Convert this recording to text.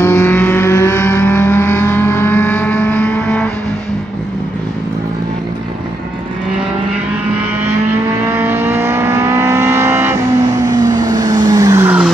(no speech)